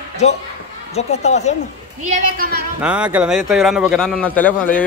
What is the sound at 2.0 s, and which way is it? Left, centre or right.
Speech, right.